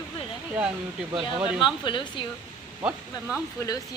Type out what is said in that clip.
Right? Yeah, I'm YouTuber. How are you? Yeah, my Mom follows you. What? My mom follows you.